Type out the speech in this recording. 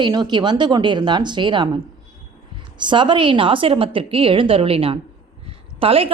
நோக்கி வந்து கொண்டிருந்தான் ஸ்ரீராமன். சபரியின் ஆசிரமத்திற்கு எழுந்தருளினான். தலை.